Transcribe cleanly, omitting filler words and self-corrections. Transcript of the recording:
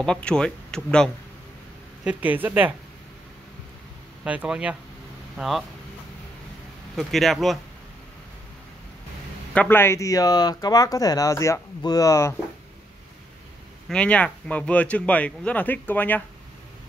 Bắp chuối trục đồng, thiết kế rất đẹp. Đây các bác nhá. Đó, cực kỳ đẹp luôn. Cặp này thì các bác có thể là gì ạ? Vừa nghe nhạc mà vừa trưng bày cũng rất là thích các bác nhá.